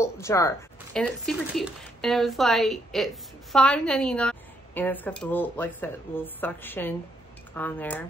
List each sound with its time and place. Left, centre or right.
0.0 s a woman's voice: centre